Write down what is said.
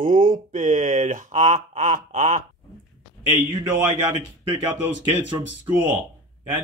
Ha ha ha. Hey, you know I gotta pick up those kids from school.